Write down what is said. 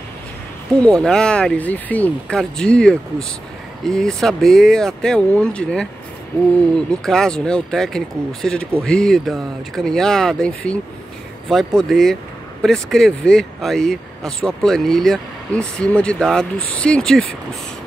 pulmonares, enfim, cardíacos, e saber até onde, né, no caso, né, o técnico, seja de corrida, de caminhada, enfim, vai poder prescrever aí a sua planilha em cima de dados científicos.